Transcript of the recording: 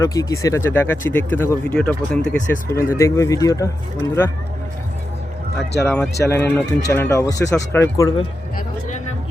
আরও কী কী সেট আছে দেখাচ্ছি, দেখতে থাকো ভিডিওটা প্রথম থেকে শেষ পর্যন্ত দেখবে ভিডিওটা বন্ধুরা। আর যারা আমার চ্যানেলের নতুন, চ্যানেলটা অবশ্যই সাবস্ক্রাইব করবে।